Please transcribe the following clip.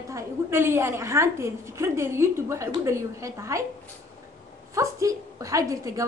Tahay igu dhaliyay ani ahaanteeda fikradeeda YouTube waxa igu dhaliyay waxay tahay, first waxaa jirta.